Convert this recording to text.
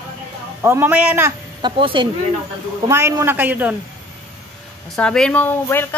O, mamaya na. Tapusin. Kumain muna kayo doon. Sabihin mo, welcome.